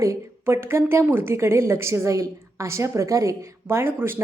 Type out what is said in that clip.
पटकन त्या मूर्तीकडे लक्ष जाईल. अशा प्रकारे बाळकृष्ण.